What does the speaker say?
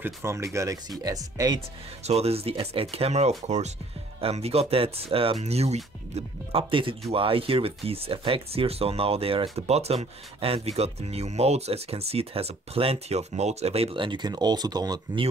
From the Galaxy S8. So this is the S8 camera, of course. We got that new updated UI here with these effects here. So now they are at the bottom, and we got the new modes. As you can see, it has a plenty of modes available, and you can also download new.